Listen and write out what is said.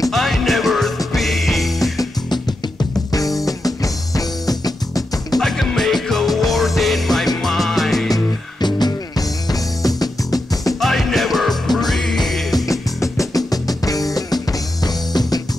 I never speak. I can make a word in my mind. I never breathe.